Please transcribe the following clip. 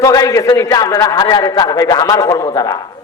ঠগাই গেছেন, এটা আপনারা হারে হারে তার পাইবে আমার কর্ম দ্বারা।